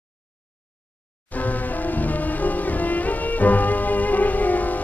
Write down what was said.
(no speech)